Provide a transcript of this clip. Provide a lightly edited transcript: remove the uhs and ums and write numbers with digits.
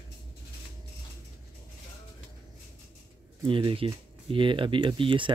ये देखिए, ये अभी अभी ये।